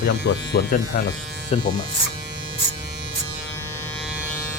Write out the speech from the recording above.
ยายามตรวจสวนเส้นทางกับเส้นผมอะ